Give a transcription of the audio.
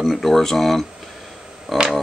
Cabinet doors on.